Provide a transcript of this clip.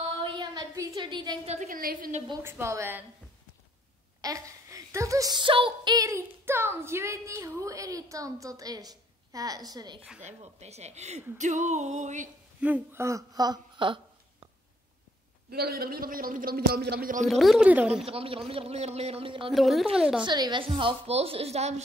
Oh ja, met Pieter die denkt dat ik een levende boksbal ben. Echt, dat is zo irritant. Je weet niet hoe irritant dat is. Ja, sorry, ik zit even op PC. Doei. Sorry, wij zijn half Pools, dus daarom.